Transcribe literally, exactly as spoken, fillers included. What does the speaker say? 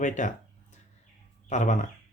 এটা? পারবা না।